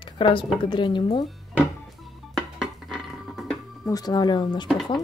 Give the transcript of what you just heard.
Как раз благодаря нему мы устанавливаем наш плафон.